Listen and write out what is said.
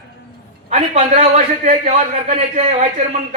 आणि 15 वर्ष ते जवाहर कारखान्याचे व्हाईस चेअरमन.